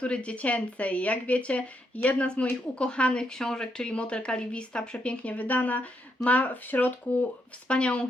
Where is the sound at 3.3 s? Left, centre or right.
Centre; by 6.9 s left.